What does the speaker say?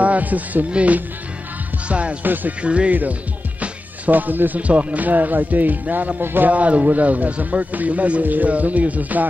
Scientists to me. Science versus the creator. Talking this and talking that like they Now I'm a God or whatever. As a Mercury messenger. Them niggas is not.